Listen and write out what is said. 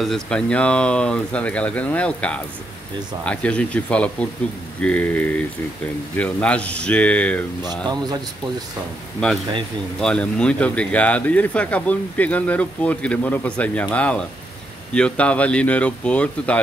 Espanhol, sabe aquela coisa? Não é o caso. Exato. Aqui a gente fala português, entendeu? Na gema. Estamos à disposição. Mas, bem-vindo. Olha, muito obrigado. E ele acabou me pegando no aeroporto, que demorou para sair minha mala. E eu tava ali no aeroporto, tá?